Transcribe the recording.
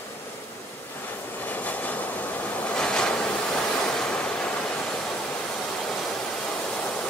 (no speech)